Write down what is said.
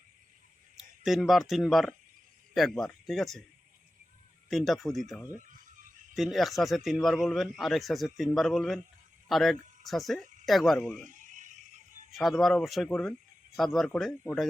তিনবার তিনবার একবার, ঠিক আছে? তিনটা ফু দিতে হবে। এক শ্বাসে তিনবার বলবেন, আর এক শ্বাসে তিনবার বলবেন, আর এক শ্বাসে একবার বলবেন। সাতবার অবশ্যই করবেন। সাতবার করে ওটাকে।